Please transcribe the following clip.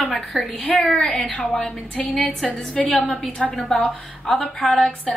My curly hair and how I maintain it. So in this video, I'm gonna be talking about all the products that